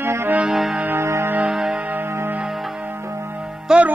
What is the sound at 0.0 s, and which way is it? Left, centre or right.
Music, right.